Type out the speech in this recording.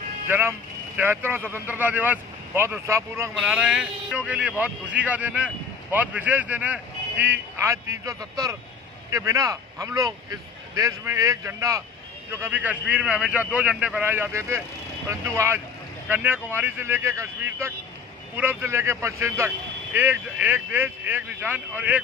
जन्म 73वां स्वतंत्रता दिवस बहुत उत्साहपूर्वक मना रहे हैं। के लिए बहुत खुशी का दिन है, बहुत विशेष दिन है कि आज 370 के बिना हम लोग इस देश में एक झंडा, जो कभी कश्मीर में हमेशा दो झंडे फहराए जाते थे, परंतु आज कन्याकुमारी से लेकर कश्मीर तक, पूरब से लेकर पश्चिम तक एक देश, एक निशान और एक।